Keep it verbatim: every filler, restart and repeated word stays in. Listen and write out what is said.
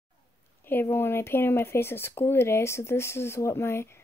Hey everyone, I painted my face at school today, so this is what my